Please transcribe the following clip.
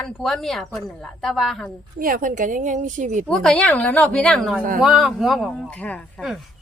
ผัวเมียเพิ่นนั่นล่ะแต่ว่าหัน เมียเพิ่นก็ยังมีชีวิต ผัวก็ยังแล้วเนาะพี่นางน้อยหัวงอก ค่ะค่ะ อืม